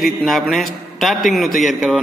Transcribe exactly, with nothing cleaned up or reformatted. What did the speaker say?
રીતના આપણે સ્ટાર્ટિંગનું તૈયાર કરવાનું.